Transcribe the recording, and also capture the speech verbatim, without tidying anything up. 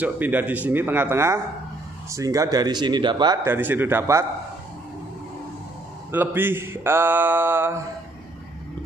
Pindah di sini tengah-tengah, sehingga dari sini dapat, dari situ dapat, lebih uh,